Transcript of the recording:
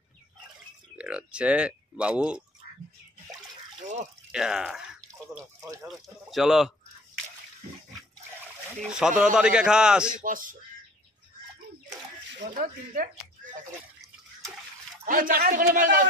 বেরোচ্ছে বাবু। চলো 17 তারিখে খাস।